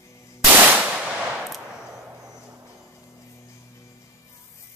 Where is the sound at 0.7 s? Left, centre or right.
Centre.